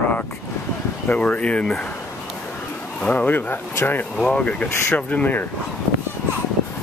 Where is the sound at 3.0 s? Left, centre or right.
Left.